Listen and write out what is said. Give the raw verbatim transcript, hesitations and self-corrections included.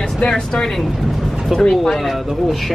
They're starting to The whole, refine it. uh, the whole.